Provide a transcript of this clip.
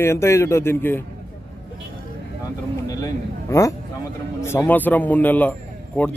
ఎంత ఏజ్ ఉంటుంది దీనికి? సంవత్సరం 3 నెలలు అయింది. సంవత్సరం 3 నెలల. కోడి.